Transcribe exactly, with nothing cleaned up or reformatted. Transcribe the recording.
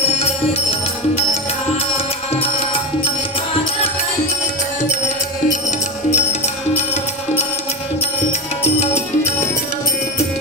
Digambara. Shripad Vallabh.